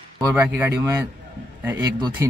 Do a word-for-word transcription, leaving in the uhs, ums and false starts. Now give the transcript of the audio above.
और बाकी गाड़ियों में एक दो तीन।